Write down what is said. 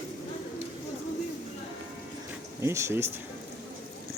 І 6.